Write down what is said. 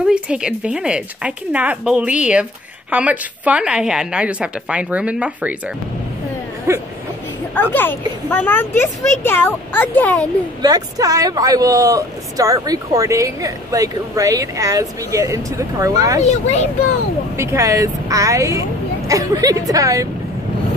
Really take advantage. I cannot believe how much fun I had, and I just have to find room in my freezer. Okay, my mom just freaked out again. Next time I will start recording like right as we get into the car wash. Mommy, a rainbow! Because I, every time.